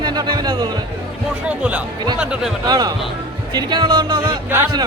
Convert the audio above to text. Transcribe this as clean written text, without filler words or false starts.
Entertainment തോന്നുന്നത്. Emotional ഒന്നുമില്ല, entertainment. ആണോ? ചിരിക്കാനുള്ളതുണ്ടോ അതോ ആക്ഷനാണോ?